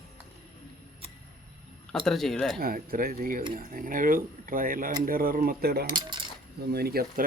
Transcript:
അത്ര ചെയ്യൂലേ? ആ, ഇത്രേ ചെയ്യൂ. ഞാനങ്ങനെ ഒരു trial and error മെത്തേഡാണ്. ഇതൊന്നും എനിക്ക് അത്ര.